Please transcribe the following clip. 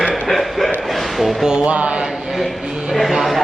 โกโกวา